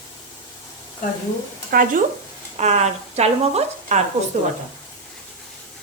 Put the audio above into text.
কাজু, কাজু আর চালমগজ আর পোস্ত বাটা।